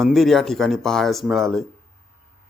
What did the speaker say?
मंदिर या ठिकाणी पाहायला मिळाले.